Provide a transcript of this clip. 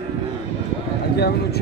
Aka, buni.